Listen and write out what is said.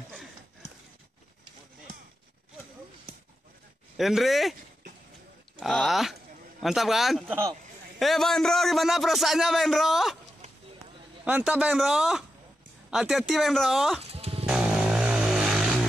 Henry? Ah, mantap kan? Mantap. Eh, Bang Endro, gimana perasaannya, Bang Endro? Mantap, Bang Endro. Hati-hati, Bang Endro.